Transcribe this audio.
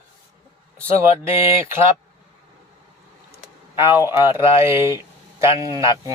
สวัสดีครับ เอาอะไรกันหนัก